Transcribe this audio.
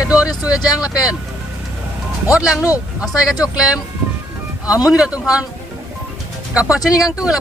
Kedo riso ejang lapen ot langno asai kachoklem amonit atum aphan kapachini kangtung.